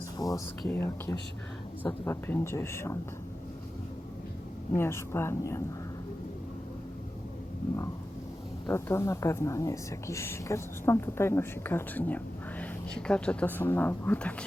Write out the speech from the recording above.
Włoskie jakieś za 2,50. Nie Spanien. No. To na pewno nie jest jakiś sikacz. Zresztą tutaj no sikaczy nie ma. Sikacze to są na ogół takie.